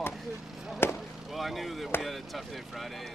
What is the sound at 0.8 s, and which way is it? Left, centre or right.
Speech, left.